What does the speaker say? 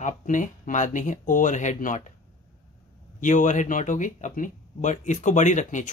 आपने मारनी है ओवरहेड not. ये ओवरहेड not होगी अपनी, इसको बड़ी रखनी है।